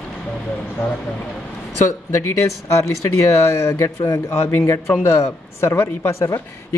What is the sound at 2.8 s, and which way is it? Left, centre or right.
Speech, left.